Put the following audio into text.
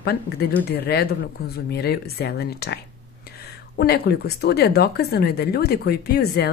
Gde ljudi redovno konzumiraju zeleni čaj. U nekoliko studija dokazano je da ljudi koji piju zeleni